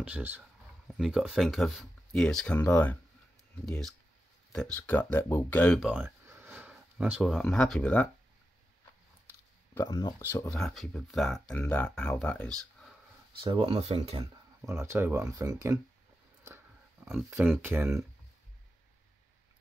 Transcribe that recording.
And you've got to think of years come by, years that will go by. That's all right. I'm happy with that. But I'm not sort of happy with that and that, how that is. So what am I thinking? Well, I'll tell you what I'm thinking. I'm thinking